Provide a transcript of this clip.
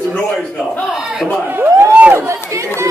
Some noise now. Come on.